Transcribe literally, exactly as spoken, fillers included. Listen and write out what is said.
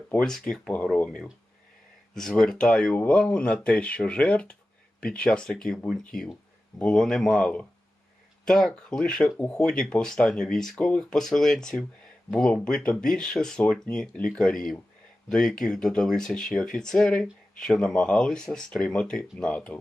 Польських погромів. Звертаю увагу на те, що жертв під час таких бунтів було немало. Так, лише у ході повстання військових поселенців було вбито більше сотні лікарів, до яких додалися ще офіцери, що намагалися стримати натовп.